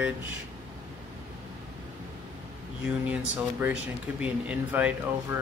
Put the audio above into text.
Union, celebration. It could be an invite over.